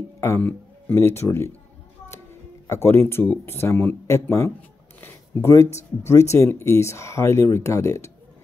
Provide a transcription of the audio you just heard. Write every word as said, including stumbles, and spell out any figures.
And militarily. According to Simon Ekpa, Great Britain is highly regarded.